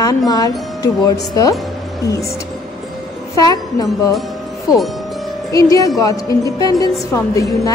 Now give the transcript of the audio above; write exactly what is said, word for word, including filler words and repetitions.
Myanmar towards the east. Fact number four. India got independence from the United